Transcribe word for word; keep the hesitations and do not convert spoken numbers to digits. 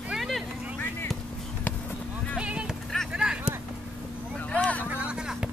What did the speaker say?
Brandon.